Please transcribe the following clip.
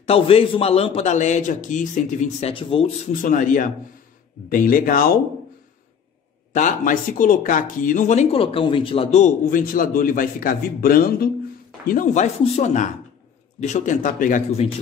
Talvez uma lâmpada LED aqui, 127 volts, funcionaria bem legal, tá? Mas se colocar aqui, não vou nem colocar um ventilador, o ventilador ele vai ficar vibrando e não vai funcionar. Deixa eu tentar pegar aqui o ventilador.